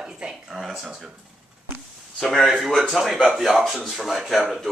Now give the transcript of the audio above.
You think. All right, that sounds good. So Mary, if you would, tell me about the options for my cabinet door.